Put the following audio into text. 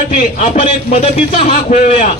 आपण एक मदतीचा हाक होऊया.